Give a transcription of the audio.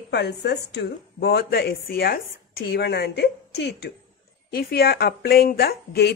Pulses to both the SCRs T1 and T2. If we are applying the gate